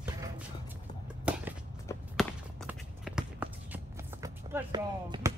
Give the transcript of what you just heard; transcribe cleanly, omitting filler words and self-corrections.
Let's go.